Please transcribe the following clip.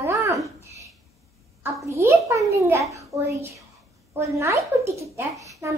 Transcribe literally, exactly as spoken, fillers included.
அப்படியே பண்ணுங்க. ஒரு ஒரு நாய்க்குட்டி கிட்ட நம்ம.